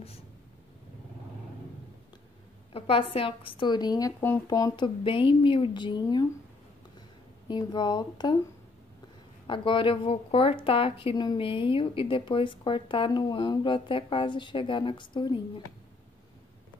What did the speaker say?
Eu passei uma costurinha com um ponto bem miudinho em volta. Agora, eu vou cortar aqui no meio e depois cortar no ângulo até quase chegar na costurinha.